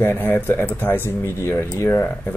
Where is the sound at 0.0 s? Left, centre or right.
Left.